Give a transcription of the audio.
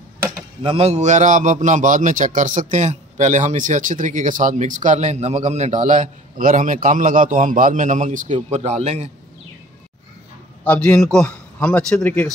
नमक वगैरह आप अपना बाद में चेक कर सकते हैं, पहले हम इसे अच्छे तरीके के साथ मिक्स कर लें। नमक हमने डाला है, अगर हमें कम लगा तो हम बाद में नमक इसके ऊपर डाल लेंगे। अब जी इनको हम अच्छे तरीके के।